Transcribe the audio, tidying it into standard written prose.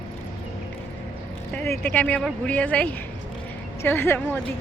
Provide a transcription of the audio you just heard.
এদিক থেকে আমি আবার ঘুরিয়ে যাই, চলে যাবো ওদিকে।